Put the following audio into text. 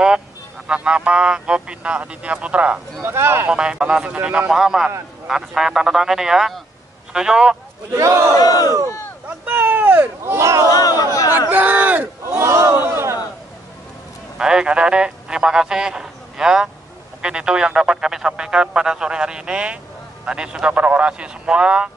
Atas nama Govinda Aditya Putra, Muhammad. Saya tanda tangan ini ya. Setuju? Setuju. Takbir! Takbir! Baik, adik-adik, terima kasih ya. Mungkin itu yang dapat kami sampaikan pada sore hari ini. Tadi sudah berorasi semua.